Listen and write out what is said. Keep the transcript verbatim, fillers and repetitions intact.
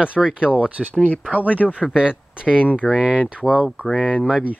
A three kilowatt system, you probably do it for about ten grand, twelve grand, maybe.